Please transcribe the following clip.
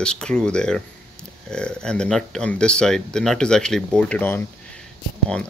The screw there and the nut on this side, the nut is actually bolted on.